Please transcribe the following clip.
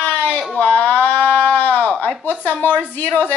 Wow. I put some more zeros.